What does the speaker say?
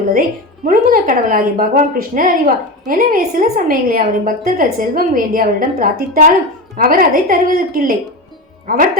உள்ளதை முழுமுதற் கடவுளாகிய பகவான் கிருஷ்ணர் அறிவார். எனவே சில சமயங்களில் அவரின் பக்தர்கள் செல்வம் வேண்டி அவரிடம் பிரார்த்தித்தாலும் அவர் அதை தருவதற்கில்லை. அவர்